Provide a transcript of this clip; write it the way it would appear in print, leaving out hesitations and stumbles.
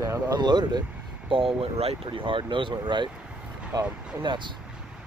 Down, unloaded it. Ball went right pretty hard, nose went right. And that's